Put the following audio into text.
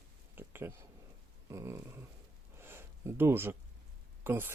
Таке дуже.